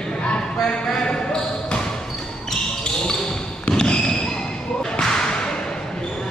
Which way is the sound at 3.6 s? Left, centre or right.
Left.